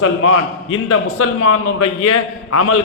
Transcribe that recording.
முசல்மான், இந்த முசல்மானுடைய அமல்.